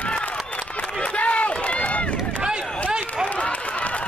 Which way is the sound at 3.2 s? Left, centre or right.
Left.